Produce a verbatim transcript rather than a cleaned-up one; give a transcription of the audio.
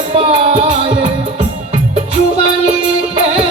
পায়ে জুবানি।